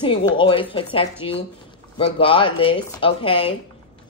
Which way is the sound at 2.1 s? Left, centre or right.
Centre.